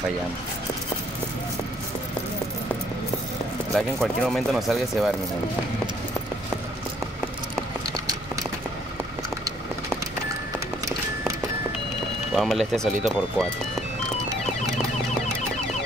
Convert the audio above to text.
Fallamos. Ojalá que en cualquier momento nos salga ese bar, mi gente. Voy a este solito por 4.